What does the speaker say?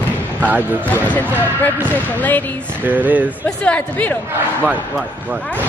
I get you. Represent the ladies. There it is. But still have to beat them. Right. All right.